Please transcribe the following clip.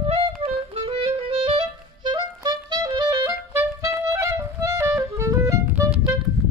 (no speech)